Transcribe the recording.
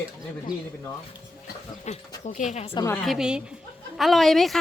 นี่เป็นพี่นี่เป็นน้อง โอเคค่ะสำหรับคลิปนี้ อร่อยไหมคะ